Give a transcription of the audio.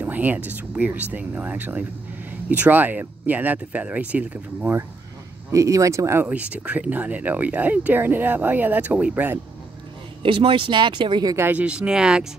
My hands, it's the weirdest thing, though, actually. You try it. Yeah, not the feather. I see looking for more. You want some? Oh, he's still critting on it. Oh, yeah, I'm tearing it up. Oh, yeah, that's whole wheat bread. There's more snacks over here, guys. There's snacks.